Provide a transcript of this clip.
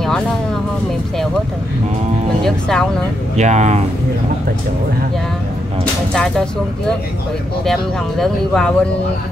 Nhỏ nó mềm xèo hết rồi. Mình giấc sau nữa. Dạ. Như là mất tại chỗ ha. Dạ. Người ta cho xuống trước, rồi đem thằng lớn đi qua bên.